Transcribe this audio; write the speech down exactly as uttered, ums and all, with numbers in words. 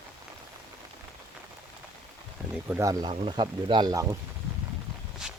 อันนี้ก็ด้านหลังนะครับ อยู่ด้านหลัง